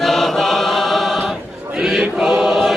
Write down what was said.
Рікою.